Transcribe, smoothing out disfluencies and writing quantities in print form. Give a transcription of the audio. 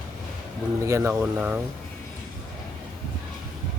Binigyan ako ng